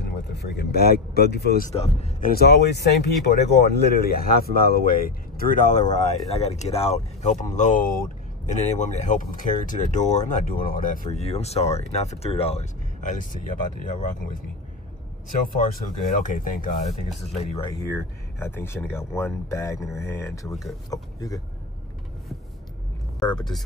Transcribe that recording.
With a freaking bag, buggy full of stuff. And it's always the same people. They're going literally a half a mile away, $3 ride, and I got to get out, help them load, and then they want me to help them carry it to the door. I'm not doing all that for you. I'm sorry. Not for $3. All right, let's see. Y'all rocking with me. So far, so good. Okay, thank God. I think it's this lady right here. I think she only got one bag in her hand, so we're good. Oh, you're good. But this.